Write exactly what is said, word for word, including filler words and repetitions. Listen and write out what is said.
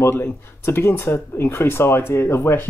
Modelling to begin to increase our idea of where